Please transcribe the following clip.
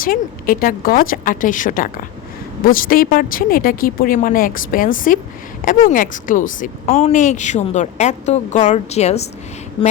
এটা গজ 2800 টাকা। বুঝতেই পারছেন এটা কি পরিমাণে এক্সপেন্সিভ এবং এক্সক্লুসিভ। অনেক সুন্দর, এত গর্জিয়াস।